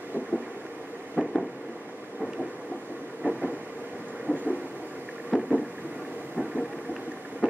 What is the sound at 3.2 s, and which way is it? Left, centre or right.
Train, right.